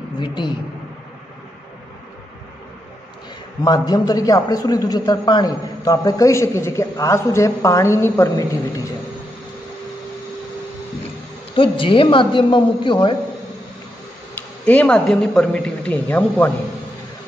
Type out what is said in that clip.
માધ્યમ તરીકે આપણે શું લીધું છે અત્યારે? પાણી. તો આપણે કહી શકીએ છીએ કે આ શું છે? પાણીની પરમિટિવિટી છે. તો જે માધ્યમમાં મૂક્યું હોય એ માધ્યમની પરમિટિવિટી અહીંયા મૂકવાની.